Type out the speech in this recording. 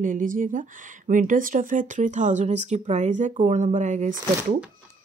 ले लीजिएगा। Winter stuff है, 3000 इसकी प्राइस है। कोड नंबर आएगा इसका 2।